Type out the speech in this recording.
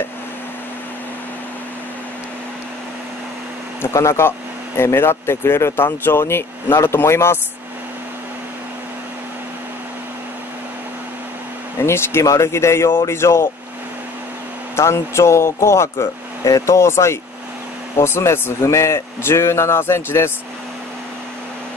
なかなか目立ってくれるタンチョウになると思います。錦丸秀養鯉場タンチョウ紅白、搭載オスメス不明17センチです。